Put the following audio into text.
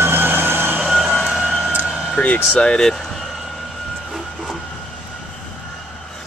Pretty excited.